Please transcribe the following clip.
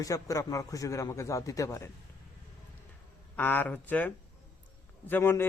হিসাব করে আপনারা খুশি করে আমাকে যা দিতে পারেন। আর হচ্ছে যেমন।